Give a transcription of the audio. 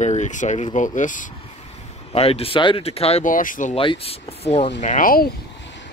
Very excited about this. I decided to kibosh the lights for now.